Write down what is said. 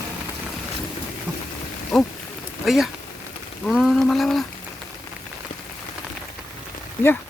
โอ้ไอ้ยะ โน่นมาแล้วมาแล้ว เนี่ย